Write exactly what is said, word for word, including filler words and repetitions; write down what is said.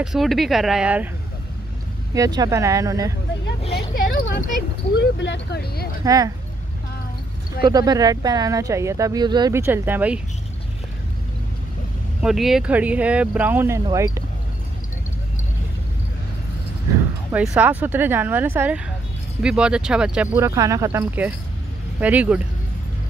Suit भी कर रहा है यार, ये अच्छा पहनाया इन्होंने। भैया ब्लैक कह रहा हूँ, वहाँ पे पूरी ब्लैक खड़ी है। हैं? हाँ। इसको तो फिर रेड पहनाना चाहिए था। अभी उधर भी चलते हैं भाई। और ये खड़ी है brown and white. भाई साफ़ सुथरे जानवर हैं सारे। भी बहुत अच्छा बच्चा है, पूरा खाना ख़त्म किया है, वेरी गुड।